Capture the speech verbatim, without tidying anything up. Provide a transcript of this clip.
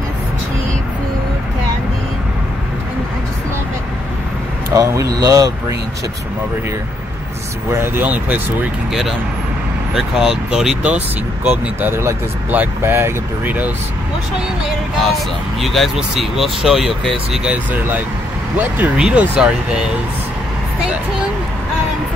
It's cheap food, candy, and I just love it. Oh, and we love bringing chips from over here. This is where the only place where you can get them. They're called Doritos Incógnita. They're like this black bag of Doritos. We'll show you later, guys. Awesome. You guys will see. We'll show you, okay? So you guys are like, what Doritos are these? Stay tuned. Um,